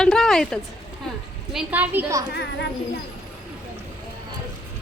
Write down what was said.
राहा इथंच. मेन का.